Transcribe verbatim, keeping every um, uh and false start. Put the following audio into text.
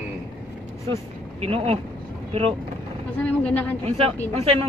Sus, Ginoo. Pero Asa may mong ganahan sa Pilipinas? unsa Unsa imong